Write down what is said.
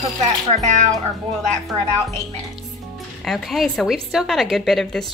Cook that for about, or boil that for about 8 minutes. Okay, so we've still got a good bit of this